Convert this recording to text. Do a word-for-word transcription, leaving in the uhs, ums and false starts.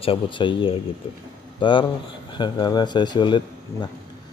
Cabut saja gitu. Ntar karena saya sulit. Nah.